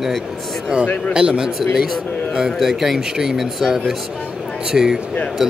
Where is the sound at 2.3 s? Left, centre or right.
Centre.